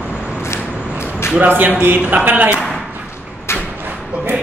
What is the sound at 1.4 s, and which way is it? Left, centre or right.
A man's voice, right.